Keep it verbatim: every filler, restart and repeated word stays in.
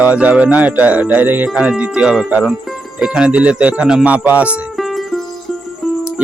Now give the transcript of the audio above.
যাবে না, এটা ডাইরেক্ট এখানে দিতে হবে, কারণ এখানে দিলে তো এখানে মাপা আছে।